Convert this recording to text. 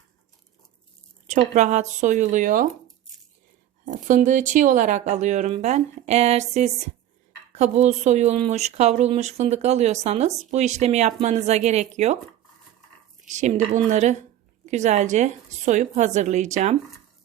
Çok rahat soyuluyor. Fındığı çiğ olarak alıyorum ben. Eğer siz kabuğu soyulmuş, kavrulmuş fındık alıyorsanız bu işlemi yapmanıza gerek yok. Şimdi bunları güzelce soyup hazırlayacağım.